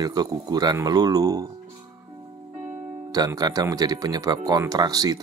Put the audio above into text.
Keguguran melulu, dan kadang menjadi penyebab kontraksi.